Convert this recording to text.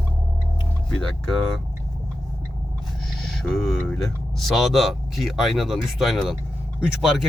Bir dakika. Şöyle. Sağdaki aynadan, üst aynadan 3 parke.